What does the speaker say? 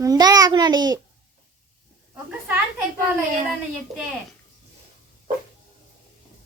ఉండా లేకున్నాడు. ఒక్కసారి అయిపోవాలా ఏదన్నా చెప్తే.